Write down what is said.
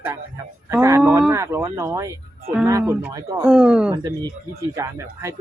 ต่างกันครับ อากาศร้อนมากร้อนน้อยฝนมากฝนน้อยก็ เออ มันจะมีวิธีการแบบให้